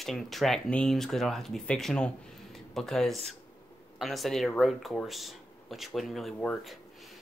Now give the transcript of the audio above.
Track names, because it'll have to be fictional, because unless I did a road course, which wouldn't really work.